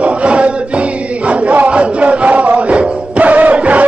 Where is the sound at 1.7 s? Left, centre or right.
Right.